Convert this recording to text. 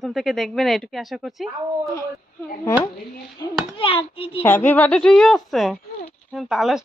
প্রথম থেকে দেখবেন, এটুকু আশা করছি। Happy birthday to you আসছে তাহলে।